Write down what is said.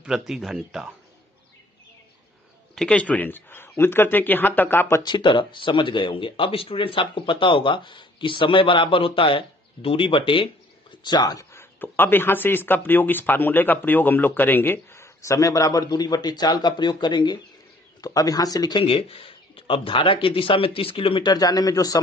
प्रति घंटा। ठीक है स्टूडेंट्स, उम्मीद करते हैं कि यहां तक आप अच्छी तरह समझ गए होंगे। अब स्टूडेंट्स आपको पता होगा कि समय बराबर होता है दूरी बटे चाल। तो अब यहां से इसका प्रयोग, इस फार्मूले का प्रयोग हम लोग करेंगे। समय बराबर दूरी बटे चाल का प्रयोग करेंगे। तो अब यहां से लिखेंगे, अब धारा की दिशा में 30 किलोमीटर जाने में जो समय